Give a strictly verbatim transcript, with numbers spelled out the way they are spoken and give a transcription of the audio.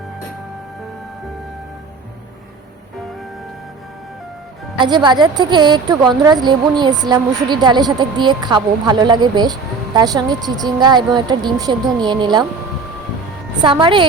আজ বাজার থেকে একটু গন্ধরাজ লেবু নিয়ে এসেছিলাম, মুসুরির ডালের সাথে দিয়ে খাবো, ভালো লাগে বেশ। তার সঙ্গে চিচিঙ্গা এবং একটা ডিম সেদ্ধ নিয়ে নিলাম। সামারে।